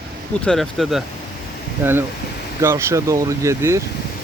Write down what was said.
Bu tərəfdə də yəni qarşıya doğru gedir.